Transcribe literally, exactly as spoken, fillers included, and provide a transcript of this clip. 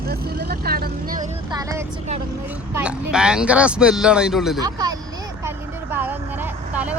റസൂലുള്ള കടന്ന് ഒരു തല വെച്ച് കടന്നൊരു കല്ല്. ഭയങ്കര സ്മെല്ലാണ് അതിന്റെ ഉള്ളില്. ആ കല്ല്, കല്ലിന്റെ ഒരു ഭാഗം ഇങ്ങനെ തല.